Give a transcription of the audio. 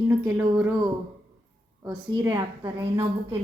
ಇನ್ನು ಕೆಲವರು ಸೀರೆ ಹಾಕ್ತಾರೆ. ಇನ್ನೊಬ್ಬ.